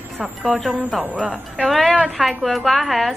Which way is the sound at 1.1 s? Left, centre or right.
Right.